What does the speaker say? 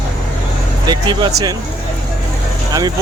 দেখতেই পাচ্ছেন আমি।